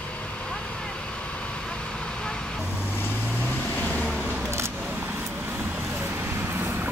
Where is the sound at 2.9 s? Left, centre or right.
Left.